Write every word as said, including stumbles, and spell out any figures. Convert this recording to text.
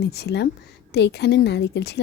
এনেছিলাম। তো এখানে নারিকেল ছিল।